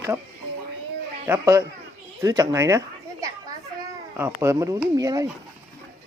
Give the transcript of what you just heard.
ครับ จะเปิดซื้อจากไหนนะ ซื้อจากลาซาด้า อ้าวเปิดมาดูนี่มีอะไร